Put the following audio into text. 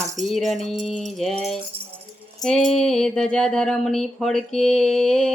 પીરની જય. હે ધજા ધરમની ફડકે.